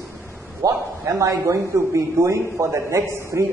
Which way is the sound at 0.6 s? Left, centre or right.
Right.